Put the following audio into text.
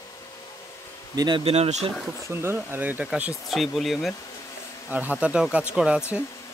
বিনা বেনারসের খুব সুন্দর। আর এটা কাশিস 3 ভলিউমের, আর হাতাটাও কাজ করা আছে।